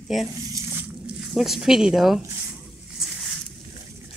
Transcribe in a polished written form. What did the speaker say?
Yeah. Looks pretty though.